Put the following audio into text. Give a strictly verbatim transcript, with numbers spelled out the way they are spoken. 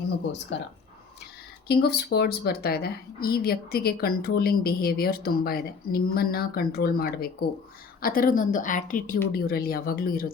ನಿಮಗೋಸ್ಕರ. King of ಸ್ವೋರ್ಡ್ಸ್ ಬರ್ತಾ ಇದೆ. ಈ ವ್ಯಕ್ತಿಗೆ ಕಂಟ್ರೋಲಿಂಗ್ ಬಿಹೇವಿಯರ್ ತುಂಬ ಇದೆ. ನಿಮ್ಮನ್ನು ಕಂಟ್ರೋಲ್ ಮಾಡಬೇಕು, ಆ ಥರದ್ದೊಂದು ಆ್ಯಟಿಟ್ಯೂಡ್ ಇವರಲ್ಲಿ ಯಾವಾಗಲೂ ಇರುತ್ತೆ.